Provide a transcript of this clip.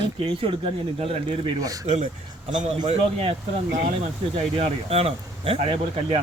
Case കൊടുക്കാൻ ഞാൻ നിങ്ങളുടെ രണ്ടുപേരും പേര് പറയും. അല്ലേ അണ്ണാ? വിപ്ലവം ഞാൻ എത്ര നാളെ മനസ്സിൽ വെച്ച ഐഡിയ അറിയോ? ആണോ? അതേപോലെ കല്യാണം.